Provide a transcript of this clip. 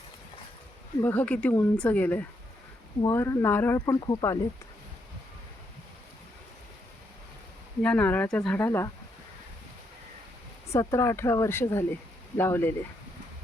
बघा किती उंच गेलंय. वर नारळ पण खूप आलेत. या नारळाच्या झाडाला 17-18 वर्ष झाले लावलेले.